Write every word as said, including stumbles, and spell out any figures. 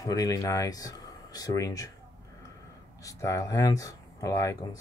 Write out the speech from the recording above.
Really nice syringe style hands, like on.